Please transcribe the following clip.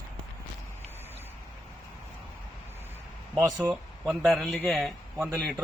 Boss ಒಂದು ಬ್ಯಾರಲ್ಲಿಗೆ 1 litre.